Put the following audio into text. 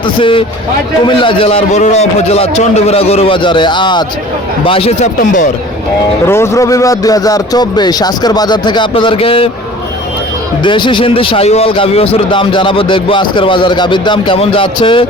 কুমিল্লা জেলার বরুড়া উপজেলার চণ্ডীপুরা গরু বাজারে। আজ 22শে সেপ্টেম্বর রোজ রবিবার 2024। আজকের বাজার থেকে আপনাদেরকে দেশি সিন্ধি সাইওয়াল গাভী বাছুরের দাম জানাবো। দেখবো আজকের বাজার গাভীর দাম কেমন যাচ্ছে।